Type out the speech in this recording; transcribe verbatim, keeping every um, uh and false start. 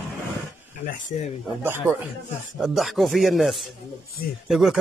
على حسابي. الضحكوا الضحكوا فيا الناس يقول لك.